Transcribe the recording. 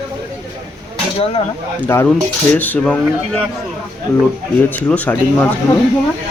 দারুণ ফ্রেশ এবং ইয়ে ছিল সার্ডিন মাছগুলো।